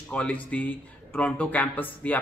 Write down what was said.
College the Toronto campus the.